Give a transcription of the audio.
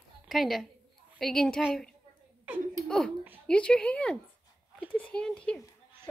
Kinda. Are you getting tired? Oh, use your hands. Put this hand here.